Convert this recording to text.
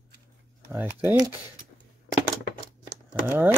I think. All right.